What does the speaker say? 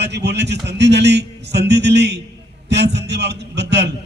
जी बोलण्याची संधी दिली त्या संधीबद्दल.